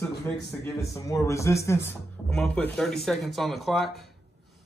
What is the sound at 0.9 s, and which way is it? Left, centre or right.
Speech, centre.